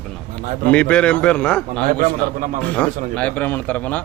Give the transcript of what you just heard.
మీ పేరు ఏం పేరునా? నాయబ్రాహ్మణ తరపున.